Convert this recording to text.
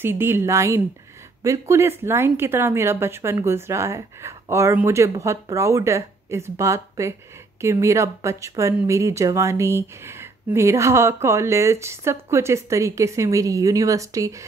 सीधी line, बिल्कुल इस line की तरह मेरा बचपन गुजरा है। और मुझे बहुत प्राउड है इस बात पे कि मेरा बचपन, मेरी जवानी, मेरा कॉलेज, सब कुछ इस तरीके से, मेरी यूनिवर्सिटी।